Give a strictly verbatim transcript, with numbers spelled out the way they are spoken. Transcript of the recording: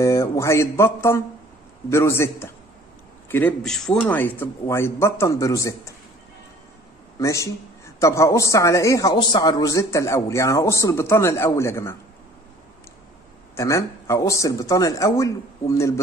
وهيتبطن بروزيتا، كريب شيفون وهيتبطن بروزيتا. ماشي. طب هقص على إيه؟ هقص على الروزيتا الأول، يعني هقص البطانة الأول يا جماعة. تمام، هقص البطانة الأول، ومن البطانة.